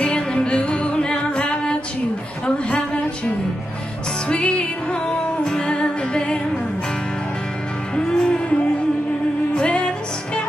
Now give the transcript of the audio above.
Feeling blue now, how about you? Oh, how about you? Sweet home Alabama, where the sky.